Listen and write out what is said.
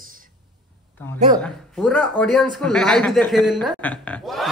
ଦେଖ, ପୁରା ଅଡିଏନ୍ସକୁ ଲାଇଭ୍ ଦେଖେଇଦେଲି ନା।